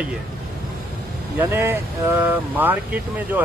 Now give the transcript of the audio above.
ये यानी मार्केट में जो।